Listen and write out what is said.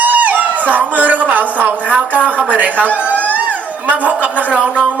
สองมือแล้วกระเป๋าสองเท้าก้าวเข้ามาเลยครับ มาพบกับนักร้องน้อง